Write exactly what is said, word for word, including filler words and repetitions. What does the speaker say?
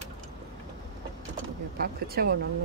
이게 바크 채워놓는.